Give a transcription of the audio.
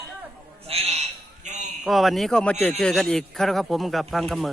ก็วันนี้ก็มาเจอกันอีกครั้งครับผมกับพังคำเหม